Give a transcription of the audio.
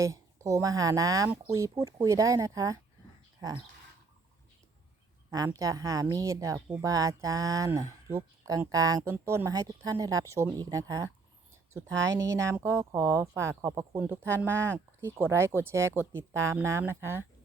โทรมาหาน้ำคุยพูดคุยได้นะคะ ค่ะ น้ำจะหามีดครูบาอาจารย์ยุคกลางๆ ต้นๆ มาให้ทุกท่านได้รับชมอีกนะคะ สุดท้ายนี้น้ำก็ขอฝากขอบพระคุณทุกท่านมาก ที่กดไลค์กดแชร์กดติดตามน้ำนะคะ